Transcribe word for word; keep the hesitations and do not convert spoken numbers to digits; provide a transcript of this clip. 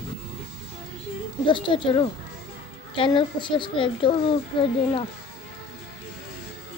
दोस्तों चलो चैनल को सब्सक्राइब जरूर कर देना।